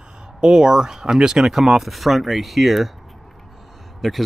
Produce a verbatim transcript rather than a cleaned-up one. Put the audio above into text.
Or I'm just gonna come off the front right here, because